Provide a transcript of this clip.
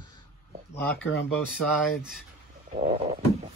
Locker on both sides.